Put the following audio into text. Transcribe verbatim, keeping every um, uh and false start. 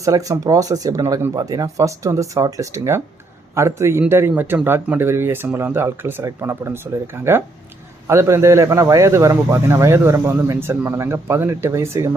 Selection process எப்படி நடக்குன்னு பார்த்தீங்கன்னா, ஃபர்ஸ்ட் வந்து ஷார்ட் லிஸ்ட்டுங்க. அடுத்து இன்டர்வியூ மற்றும் டாக்குமெண்ட் வெரிஃபிகேஷன் மூலம் வந்து ஆட்கள் செலக்ட் பண்ணப்படும்னு சொல்லியிருக்காங்க. அதே போல் இந்த வேலை எப்படின்னா, வயது வரம்பு பார்த்தீங்கன்னா, வயது வரம்பு வந்து மென்ஷன் பண்ணலைங்க. பதினெட்டு வயசுக்கு.